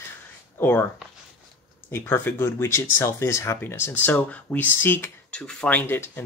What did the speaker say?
Or a perfect good which itself is happiness. And so we seek to find it, and